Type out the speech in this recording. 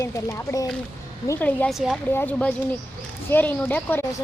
એટલે આપણે નીકળી ગયા છીએ આપણી આજુબાજુની શેરીનું ડેકોરેશન.